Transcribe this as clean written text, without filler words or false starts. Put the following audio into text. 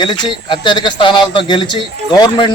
గెలిచి అత్యధిక స్థానాలతో గెలిచి గవర్నమెంట్.